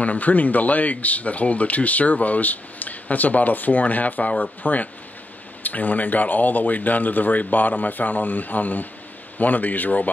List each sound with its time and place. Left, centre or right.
0.0 s speech: left